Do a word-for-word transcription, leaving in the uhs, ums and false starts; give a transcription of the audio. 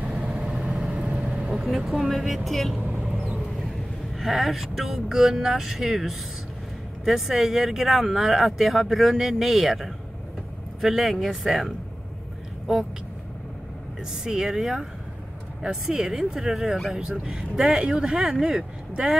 Och nu kommer vi till... Här stod Gunnars hus. Det säger grannar att det har brunnit ner för länge sedan. Och ser jag? Jag ser inte det röda huset. Där, jo, här nu. Där.